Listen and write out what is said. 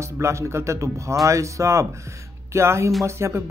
Blast निकलता है। तो भाई साहब क्या ही मस्त यहाँ पे।